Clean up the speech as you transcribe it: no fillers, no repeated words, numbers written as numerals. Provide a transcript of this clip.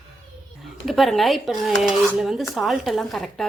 இங்கே பாருங்கள், இப்போ இதில் வந்து சால்ட்டெல்லாம் கரெக்டாக.